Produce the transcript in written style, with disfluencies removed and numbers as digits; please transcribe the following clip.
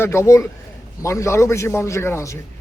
Double মানুষ, আরও বেশি মানুষ এখানে আসে।